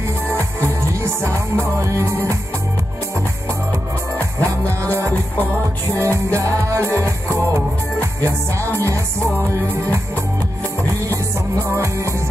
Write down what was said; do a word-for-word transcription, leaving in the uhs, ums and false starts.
Иди со мной. Нам надо быть очень далеко. Я сам не свой. Иди со мной.